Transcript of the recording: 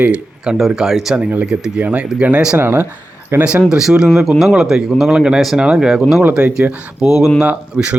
കണ്ട ഒരു കാഴ്ച നിങ്ങളിലേക്ക് എത്തിക്കുകയാണ്. ഇത് ഗണേശനാണ്. ഗണേശൻ തൃശ്ശൂരിൽ നിന്ന് കുന്നംകുളത്തേക്ക്, കുന്നംകുളം ഗണേശനാണ്, കുന്നംകുളത്തേക്ക് പോകുന്ന വിഷ്വൽ.